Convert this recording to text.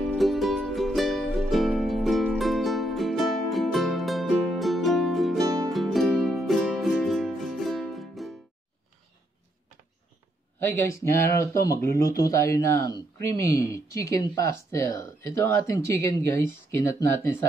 Hi guys, ngayong araw to magluluto tayo ng creamy chicken pastel. Ito ang ating chicken guys, kinat natin sa